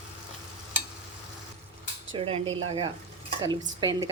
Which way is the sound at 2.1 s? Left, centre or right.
Right.